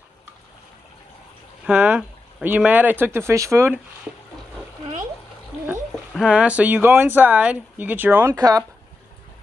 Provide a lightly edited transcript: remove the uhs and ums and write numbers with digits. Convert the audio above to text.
Huh? Are you mad I took the fish food? Huh? So you go inside, you get your own cup.